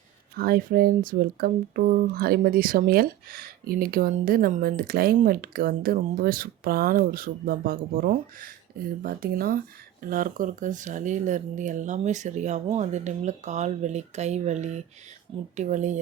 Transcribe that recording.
Hi friends, welcome to Harimathi சமையல். இன்றைக்கி வந்து நம்ம இந்த கிளைமேட்டுக்கு வந்து ரொம்பவே சூப்பரான ஒரு சூப் தான் பார்க்க போகிறோம். இது பார்த்திங்கன்னா எல்லாருக்கும் இருக்க சளியிலேருந்து எல்லாமே சரியாகும். அதே டைமில் கால் வலி, கை வலி, முட்டி வலி.